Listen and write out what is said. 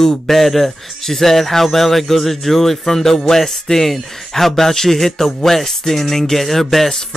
Better. She said, how about I go to jewelry from the West End? How about you hit the West End and get her best